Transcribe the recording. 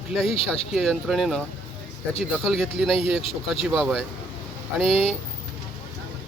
कुठल्याही शासकीय यंत्रणेनं याची दखल घेतली नाही, ही एक शोकाची बाब आहे. आणि